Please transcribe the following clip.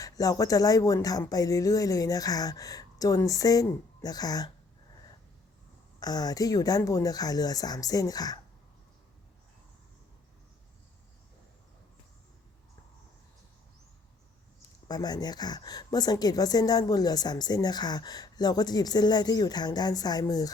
เราก็จะไล่วนทำไปเรื่อยๆเลยนะคะ จนเส้นนะคะ ที่อยู่ด้านบนนะคะเหลือ3เส้นค่ะ ประมาณนี้ค่ะ เมื่อสังเกตว่าเส้นด้านบนเหลือ3เส้นนะคะ เราก็จะหยิบเส้นแรกที่อยู่ทางด้านซ้ายมือ